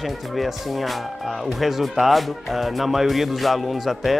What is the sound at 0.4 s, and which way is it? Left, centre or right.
Speech, centre.